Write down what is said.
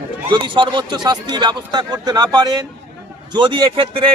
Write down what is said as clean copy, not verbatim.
যদি সর্বোচ্চ শাস্তির ব্যবস্থা করতে না পারেন, যদি এক্ষেত্রে।